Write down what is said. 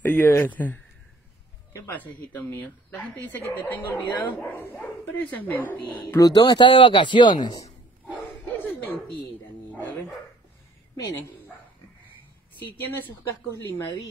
¿Qué pasa, hijito mío? La gente dice que te tengo olvidado, pero eso es mentira. Plutón está de vacaciones. Eso es mentira, niño. A ver. Miren, si tiene sus cascos limaditos.